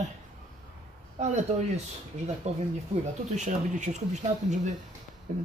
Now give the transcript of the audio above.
Ale to jest, że tak powiem, nie wpływa. Tutaj trzeba będzie się skupić na tym, żeby